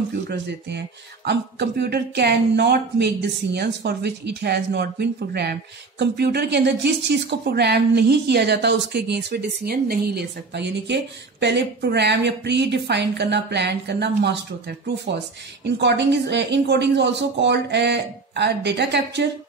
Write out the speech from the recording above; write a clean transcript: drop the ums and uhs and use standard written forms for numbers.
Computers देते हैं। अब computer can not make decisions for which it has not been programmed. Computer के अंदर जिस चीज को प्रोग्राम नहीं किया जाता उसके अगेंस्ट में डिसीजन नहीं ले सकता, यानी कि पहले प्रोग्राम या प्री डिफाइंड करना, प्लान करना मस्ट होता है। True false. Encoding is also called data capture.